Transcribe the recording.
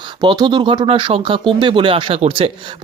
পথ দুর্ঘটনার সংখ্যা কমবে বলে আশা করছে।